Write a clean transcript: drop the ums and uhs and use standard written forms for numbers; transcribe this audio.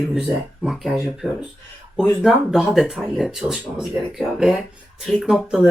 Yüze makyaj yapıyoruz. O yüzden daha detaylı çalışmamız gerekiyor ve trik noktaları.